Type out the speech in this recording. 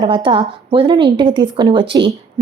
తర్వాత వదినని ఇంటికి తీసుకుని వచ్చి.